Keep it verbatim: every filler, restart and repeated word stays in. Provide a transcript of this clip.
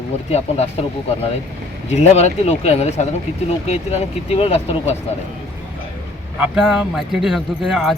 वरती आपण रास्ता रोको करणार आहेत. जिल्ह्याभरातली लोक येणार आहेत. साधारण किती लोक येतील आणि किती वेळ रास्ता रोको असणार आहे? आपल्या माहितीसाठी सांगतो की आज.